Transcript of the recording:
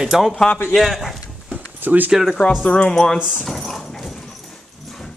Don't pop it yet. Let's at least get it across the room once.